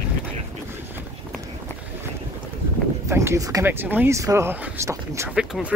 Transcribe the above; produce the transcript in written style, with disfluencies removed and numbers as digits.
Thank you for connecting Leeds for stopping traffic coming through.